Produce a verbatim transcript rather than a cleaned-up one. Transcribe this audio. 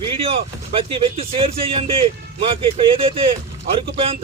Video ప్రతి వ్యక్తి share చేయండి. మాకు ఇక్కడ ఏదైతే అరకు ప్రాంతం.